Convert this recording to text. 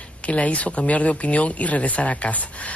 Que la hizo cambiar de opinión y regresar a casa.